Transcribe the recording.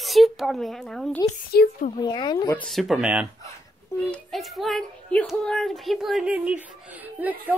Superman. I'm just Superman. What's Superman? It's when you hold on to people and then you let go.